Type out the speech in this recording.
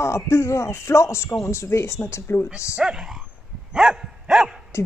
Og bider og flår skovens væsener til blods. De